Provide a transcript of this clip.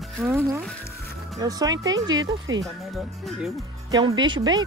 Uhum. Eu sou entendida, filho. Tá melhor do que eu. Tem um bicho bem.